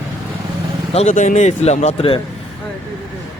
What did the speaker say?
কালকে তো এনে এসেছিলাম রাত্রে।